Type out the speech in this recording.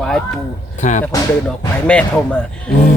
วายปู่ ครับ แล้วผมเดินออกไปแม่โทรมา